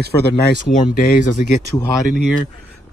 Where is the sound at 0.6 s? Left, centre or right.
Left.